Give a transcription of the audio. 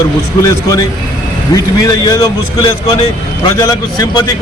ముసుగులేసుకొని వీటి మీద ఏదో ముసుగులేసుకొని ప్రజలకు సింపతి.